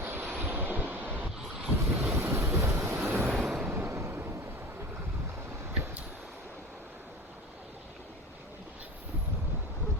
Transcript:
(no speech)